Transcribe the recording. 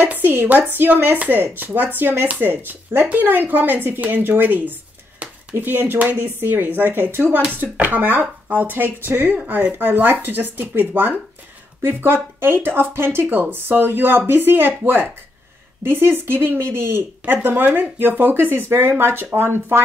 Let's see, what's your message? What's your message? Let me know in comments if you enjoy these. If you enjoy these series. Okay, two wants to come out. I'll take two. I like to just stick with one. We've got Eight of Pentacles. So you are busy at work. This is giving me the, at the moment, your focus is very much on